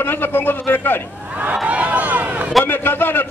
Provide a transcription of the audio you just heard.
Wanaweza kuongoza serikali? Wamekazana.